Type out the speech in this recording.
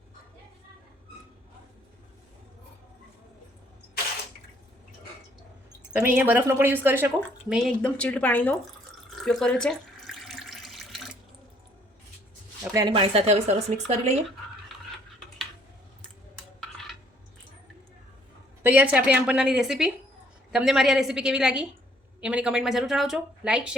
તમે અહીંયા બરફનો પણ યુઝ કરી શકો. મેં અહીંયા એકદમ ચિલ્ડ પાણીનો ઉપયોગ કર્યો છે. આપણે આને પાણી સાથે હવે સરસ મિક્સ કરી લઈએ. તૈયાર છે આપણી આમપન્નાની રેસીપી. તમને મારી આ રેસીપી કેવી લાગી એ મને કમેન્ટમાં જરૂર જણાવજો. લાઇક.